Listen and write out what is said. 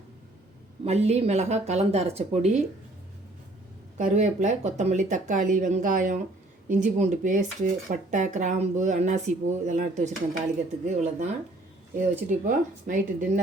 மல்லி மிளகாய் கலந்து அரைச்ச பொடி, கருவேப்பிலை, கொத்தமல்லி, தக்காளி, வெங்காயம், இஞ்சி பூண்டு பேஸ்ட்டு, பட்டை, கிராம்பு, அன்னாசி பூ இதெல்லாம் எடுத்து வச்சுருக்கேன் தாளிக்கிறதுக்கு. இவ்வளோ தான். இதை வச்சுட்டு இப்போ நைட்டு டின்னர்.